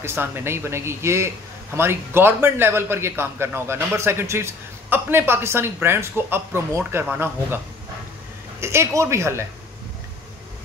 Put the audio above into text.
पाकिस्तान में नहीं बनेगी। ये हमारी गवर्नमेंट लेवल पर ये काम करना होगा। नंबर सेकंड चीज़, अपने पाकिस्तानी ब्रांड्स को अब प्रमोट करवाना होगा। एक और भी हल है।